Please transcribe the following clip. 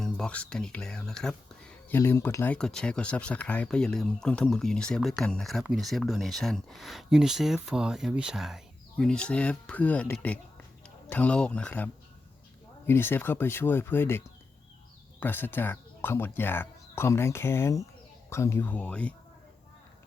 Unbox กันอีกแล้วนะครับ อย่าลืมกดไลค์ กดแชร์ กด Subscribe และอย่าลืมร่วมทำบุญกับ UNICEF ด้วยกันนะครับ UNICEF Donation UNICEF for every child UNICEF เพื่อเด็กๆทั้งโลกนะครับ UNICEF เข้าไปช่วยเพื่อให้เด็กปราศจากความอดอยาก ความแร้นแค้น ความหิวโหย